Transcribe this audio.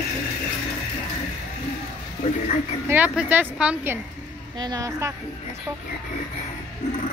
Would you like to I got possessed pumpkin. And stop. Let's go.